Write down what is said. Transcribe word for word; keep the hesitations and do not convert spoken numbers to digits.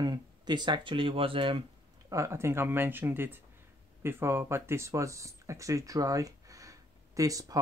And this actually was, um, I, I think I mentioned it before, but this was actually dry. This part.